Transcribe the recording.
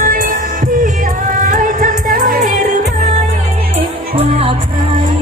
พี่เอ๋ยจำได้หรือไม่ ว่าใคร